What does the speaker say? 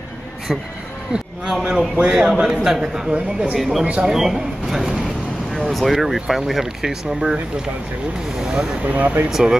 Más o menos puede aparentar. Porque no sabemos nada. 3 hours later, we finally have a case number. So